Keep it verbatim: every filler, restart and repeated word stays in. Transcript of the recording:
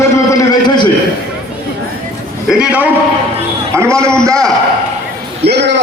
చేతులు దయచేసి. Any doubt? అనుమానం ఉందా? లేదు కదా.